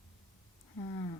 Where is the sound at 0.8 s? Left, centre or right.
Centre.